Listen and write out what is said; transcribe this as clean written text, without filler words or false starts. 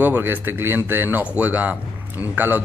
Porque este cliente no juega en Call of.